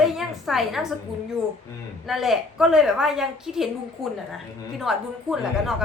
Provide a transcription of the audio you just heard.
ยังใส่นามสกุลอยู่ นั่นแหละ ก็เลยแบบว่ายังคิดเห็นบุญคุณอะนะ คิดฮอดบุญคุณ แล้วก็น้องก็